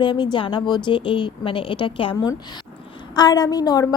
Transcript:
আমি জানাবো যে এই মানে এটা কেমন। আর আমি নর্মাল।